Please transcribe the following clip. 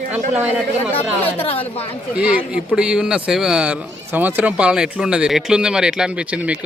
అనుకూలమైనట్టుగా మాకు రావాలి. ఇప్పుడు ఈ ఉన్న సంవత్సరం పాలన ఎట్లున్నది, ఎట్లుంది మరి, ఎట్లా అనిపించింది మీకు?